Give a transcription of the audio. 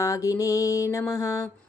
વાઘિને નમઃ.